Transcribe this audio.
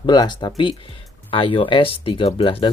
Tapi iOS 13. Dan